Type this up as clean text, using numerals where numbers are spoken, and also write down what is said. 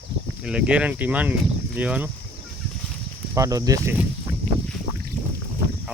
એટલે ગેરંટી માની લેવાનું, પાડો દેશે.